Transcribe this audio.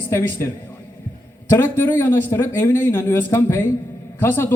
İstemiştir. Traktörü yanaştırıp evine inen Özkan Bey, kasa